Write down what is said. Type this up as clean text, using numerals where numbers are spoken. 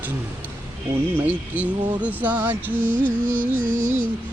உண்மைக்கு ஒரு சாட்சி.